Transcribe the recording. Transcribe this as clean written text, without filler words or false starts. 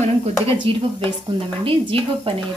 మనం కొద్దిగా జీడిపప్పు వేసుకుందామండి. జీడిపప్పు అనేది